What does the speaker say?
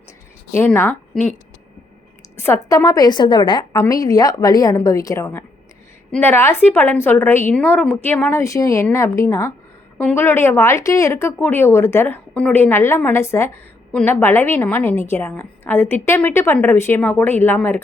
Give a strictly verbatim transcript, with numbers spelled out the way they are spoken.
ஏன்னா நீ சத்தமாக பேசுகிறத விட அமைதியாக வலி அனுபவிக்கிறவங்க. இந்த ராசி பலன் சொல்கிற இன்னொரு முக்கியமான விஷயம் என்ன அப்படின்னா, உங்களுடைய வாழ்க்கையில் இருக்கக்கூடிய ஒருத்தர் உன்னுடைய நல்ல மனசை உன்னை பலவீனமாக நினைக்கிறாங்க. அது திட்டமிட்டு பண்ணுற விஷயமா கூட இல்லாமல் இருக்கலாம்.